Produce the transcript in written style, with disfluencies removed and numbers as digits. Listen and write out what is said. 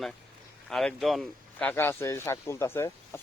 আরেকজন কাকা আছে, এই শাক তুলতাছে।